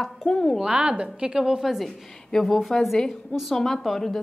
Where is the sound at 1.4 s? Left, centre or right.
Centre.